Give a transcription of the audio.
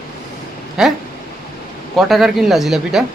হ্যাঁ, ক টাকার কিনলা জিলাপিটা?